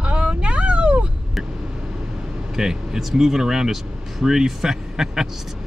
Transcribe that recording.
Oh no! Okay, it's moving around us pretty fast.